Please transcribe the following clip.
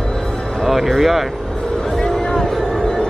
Oh, here we are.